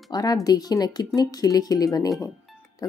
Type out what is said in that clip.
और आप देखिए ना कितने खिले खिले बने हैं। तो।